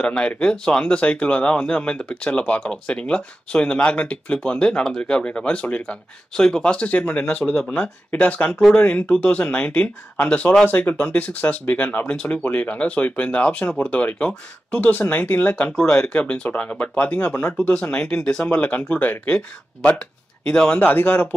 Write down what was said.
Run ஆயிருக்கு. So அந்த cycle தான் வந்து நம்ம இந்த பிக்சர்ல பார்க்குறோம், சரிங்களா? ஸோ இந்த மேக்னெட்டிக் ஃபிளிப் வந்து நடந்திருக்கு அப்படின்ற மாதிரி சொல்லியிருக்காங்க. ஸோ இப்போ ஃபர்ஸ்ட் ஸ்டேட்மெண்ட் என்ன சொல்லுது அப்படின்னா, it has concluded in 2019 அந்த solar cycle 26 has begun அப்படின்னு சொல்லியிருக்காங்க. ஸோ இப்போ இந்த ஆப்ஷனை பொறுத்த வரைக்கும் 2019 கன்க்ளூட் ஆயிருக்கு அப்படின்னு சொல்றாங்க. பட் பாத்தீங்க அப்படின்னா 2019 டிசம்பர்ல கன்க்ளூட் ஆயிருக்கு. பட் இதை வந்து அதிகாரப்பூர்வ